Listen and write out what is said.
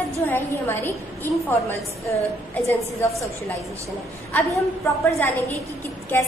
जो है ये हमारी informal agencies of socialisation है। अभी हम प्रॉपर जानेंगे कि कैसे।